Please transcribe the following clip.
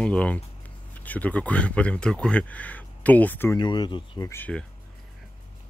Ну да, он что-то какой прям такой толстый у него этот вообще.